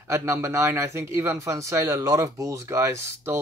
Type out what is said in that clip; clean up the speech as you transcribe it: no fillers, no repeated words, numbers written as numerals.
At number 9, I think Ivan van Zyl, a lot of Bulls guys still